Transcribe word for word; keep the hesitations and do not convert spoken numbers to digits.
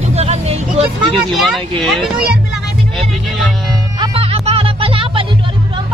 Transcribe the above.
Juga kan ikut. Ikis gimana, Ikis? Happy New Year, bilang Happy New Year. Happy New Year. Apa apa harapannya apa di dua ribu dua puluh empat?